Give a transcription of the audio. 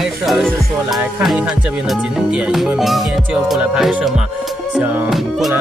摄，而是说来看一看这边的景点，因为明天就要过来拍摄嘛，想过来。